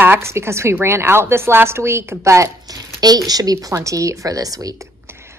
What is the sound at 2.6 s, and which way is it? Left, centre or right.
Speech, right.